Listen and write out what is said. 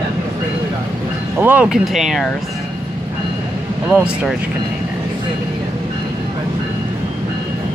Hello, containers. Hello, storage containers.